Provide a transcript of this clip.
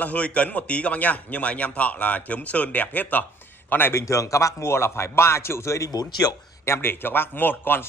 Hơi cấn một tí các bác nhá, nhưng mà anh em thợ là chấm sơn đẹp hết rồi. Con này bình thường các bác mua là phải 3,5 triệu đi 4 triệu. Em để cho các bác một con.